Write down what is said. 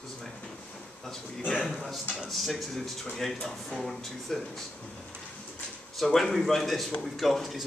Doesn't it? That's what you get. That's 6s into 28 are 4 2/3. So when we write this, what we've got is